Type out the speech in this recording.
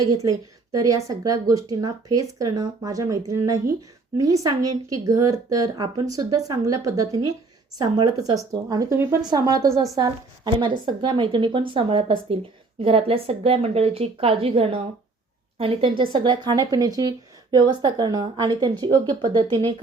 घेतले तर या सगळ्या गोष्टींना फेस करणं माझ्या मैत्रिणींनाही मीही सांगेन की घर तर आपण सुद्धा चांगल्या पद्धतीने सांभाळतच असतो आणि तुम्ही पण सांभाळतच असाल आणि माझ्या सगळ्या मैत्रिणी पण सांभाळत असतील. घरातल्या सगळ्या मंडळीची काळजी घेणं आणि त्यांच्या सगळ्या खाण्यापिण्याची व्यवस्था करणं आणि त्यांची योग्य पद्धतीने.